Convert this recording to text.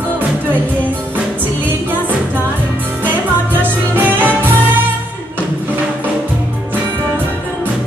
အတွက်ရဲ့ချစ်လေးများစတားတယ်တဲမှာပျော်ရွှင်နေပွဲ။